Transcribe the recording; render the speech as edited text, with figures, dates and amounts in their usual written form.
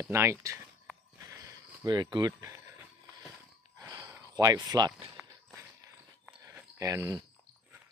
At night, very good, quite flat and.